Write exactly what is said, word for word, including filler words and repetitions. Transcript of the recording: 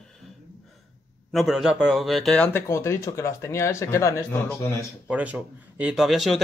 No, pero ya, pero que, que antes, como te he dicho, que las tenía ese, que eran estos, Ah, no, loco. Son esos. Por eso. Y todavía sigo.